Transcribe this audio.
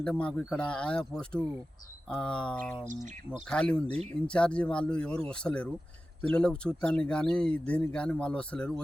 అంటే మాకు ఇక్కడ ఆయా పోస్టు ఖాళీ ఉంది. ఇన్ఛార్జి వాళ్ళు ఎవరు వస్తలేరు. పిల్లలకు చూడటానికి కానీ దేనికి కానీ వాళ్ళు వస్తలేరు.